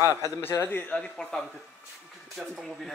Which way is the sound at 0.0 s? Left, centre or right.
Right.